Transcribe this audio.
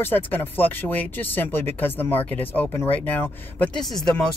That's going to fluctuate just simply because the market is open right now, but this is the most